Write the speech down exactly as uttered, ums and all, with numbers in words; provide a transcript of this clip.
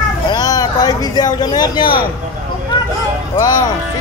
À, quay video cho nét nhá. Wow.